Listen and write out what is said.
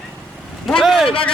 மூன்றாவதாக.